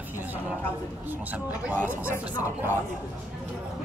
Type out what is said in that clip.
Fine sono sempre qua, sono sempre stato qua.